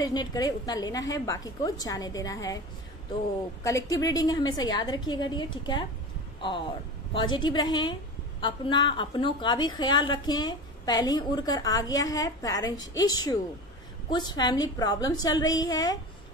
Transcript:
Resonate करे उतना लेना है, बाकी को जाने देना है। तो कलेक्टिव रीडिंग है, हमेशा याद रखिएगा डियर, ठीक है। और पॉजिटिव रहें, अपना अपनों का भी ख्याल रखें। पहले ही उड़ कर आ गया है पेरेंट्स इश्यू, कुछ फैमिली प्रॉब्लम चल रही है।